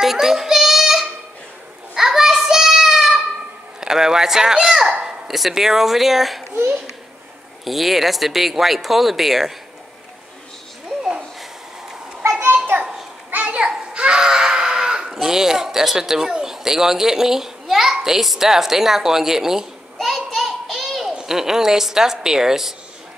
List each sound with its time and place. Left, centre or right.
0.0 s child singing: centre
2.0 s a sound: centre
3.8 s children playing: centre
5.0 s speech: centre
7.6 s speech: centre
13.3 s children playing: right
13.9 s screaming: centre
15.1 s speech: centre
20.0 s a sound: centre
21.3 s speech: centre